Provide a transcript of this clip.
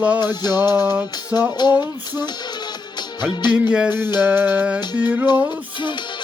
Olacaksa olsun, kalbim yerle bir olsun.